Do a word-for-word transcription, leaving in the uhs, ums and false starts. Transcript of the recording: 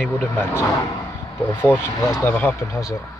He would have met her. But unfortunately that's never happened, has it?